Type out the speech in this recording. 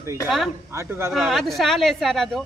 ಅದು ಶಾಲೆ ಸರ್ ಅದು.